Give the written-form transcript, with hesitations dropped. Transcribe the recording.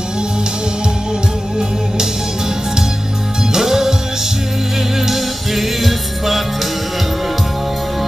Though the ship is battered.